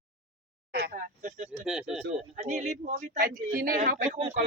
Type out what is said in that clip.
สู้ อันนี้ลิโพวิ ไป ตันดี ที่นี่เขาไปคุ้มก